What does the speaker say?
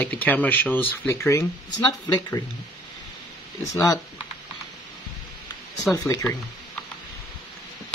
Like the camera shows flickering. It's not flickering. It's not flickering.